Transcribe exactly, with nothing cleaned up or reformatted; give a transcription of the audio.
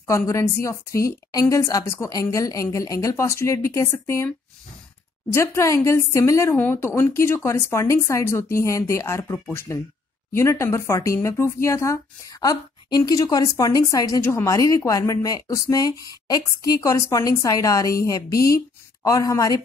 Congruency of three angles, आप इसको angle angle angle postulate भी कह सकते हैं। जब ट्रायंगल सिमिलर हो तो उनकी जो कॉरेस्पॉन्डिंग साइड्स होती हैं they are proportional. Unit number fourteen में प्रूव किया था। अब इनकी जो कॉरेस्पॉन्डिंग साइड्स हैं जो हमारी रिक्वायरमेंट में, उसमें एक्स की कॉरेस्पॉन्डिंग साइड आ रही है बी और हमारे।